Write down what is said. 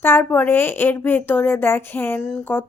তারপরে এর ভেতরে দেখেন কত।